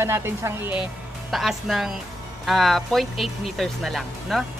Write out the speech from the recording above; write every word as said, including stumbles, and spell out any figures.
Natin siyang i-taas ng uh, zero point eight meters na lang, no?